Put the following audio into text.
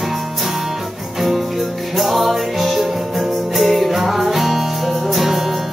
ก็ขอให้ฉันนั้นได้รักเธอ